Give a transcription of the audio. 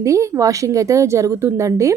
Washing అయితే జరుగుతుందండి.